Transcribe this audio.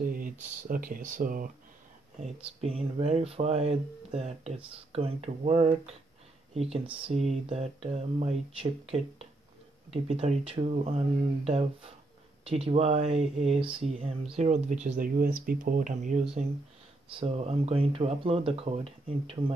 It's okay, so it's been verified that it's going to work. You can see that my chip kit DP32 on dev TTY ACM0, which is the USB port I'm using. So I'm going to upload the code into